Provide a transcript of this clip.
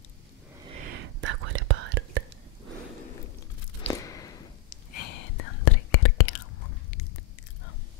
Da quale parte? Ed è un trigger che amo.